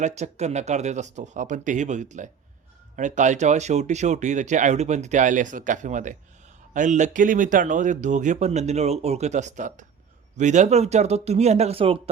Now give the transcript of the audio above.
चक्क नकार देत असतो, आपण तेही बघितलं आहे. आणि कालच्या वेळेस शेवटी शेवटी त्याचे आयडी पण तिथे आले असतात कॅफेमध्ये. आणि लकीली मित्रांनो, ते दोघे पण नंदिनीला ओळखत असतात. वेदांत पण विचारतो, तुम्ही यांना कसं ओळखता?